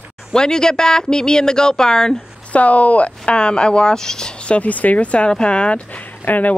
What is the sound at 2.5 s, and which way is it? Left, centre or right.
Speech, left.